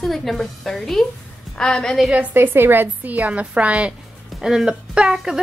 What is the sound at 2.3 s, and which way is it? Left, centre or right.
A woman's voice, right.